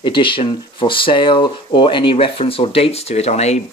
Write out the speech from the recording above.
edition for sale or any reference or dates to it on a